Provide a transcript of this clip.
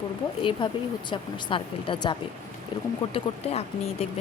করব। এভাবেই হচ্ছে আপনার সার্কেলটা যাবে। এরকম করতে করতে আপনি দেখবেন।